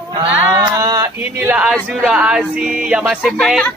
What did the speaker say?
Ah, inilah Azura Aziz yang masih.